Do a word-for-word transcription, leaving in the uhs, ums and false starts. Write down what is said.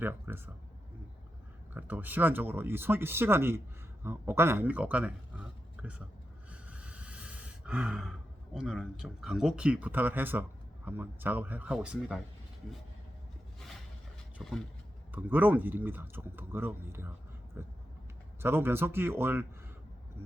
그래서 음, 또 시간적으로 이 소- 시간이 어, 옷가네 아닙니까? 옷가네. 어, 그래서 하, 오늘은 좀 간곡히 부탁을 해서 한번 작업을 해- 하고 있습니다. 음. 조금 번거로운 일입니다. 조금 번거로운 일이야. 자동 변속기 오일.